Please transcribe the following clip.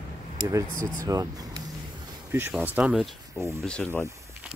Ihr werdet es jetzt hören. Viel Spaß damit. Oh, ein bisschen weit.